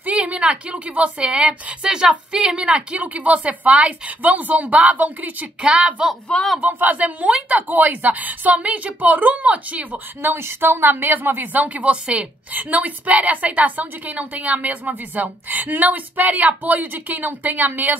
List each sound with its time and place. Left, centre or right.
0.0 s a woman's voice: right
5.6 s a woman's voice: right
6.7 s a woman's voice: right
10.2 s speech: right
11.5 s a woman's voice: right